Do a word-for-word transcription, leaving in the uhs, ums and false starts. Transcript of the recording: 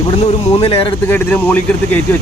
ഇവിടുന്ന് ഒരു മൂന്ന് ലെയർ എടുത്ത് കേട്ട് ഇതിനെ മുകളിലേക്ക് എടുത്ത് കയറ്റി.